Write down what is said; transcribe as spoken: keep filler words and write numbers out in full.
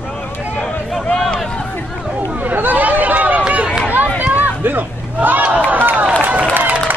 Middle.